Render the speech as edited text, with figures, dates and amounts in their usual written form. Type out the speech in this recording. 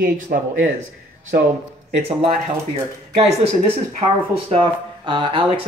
Level is. So it's a lot healthier. Guys, listen, this is powerful stuff. Alex.